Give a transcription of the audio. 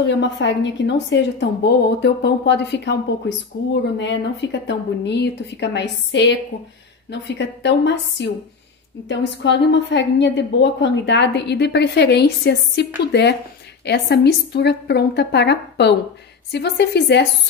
Uma farinha que não seja tão boa, o teu pão pode ficar um pouco escuro, né? Não fica tão bonito, fica mais seco, não fica tão macio. Então, escolhe uma farinha de boa qualidade e de preferência, se puder, essa mistura pronta para pão. Se você fizer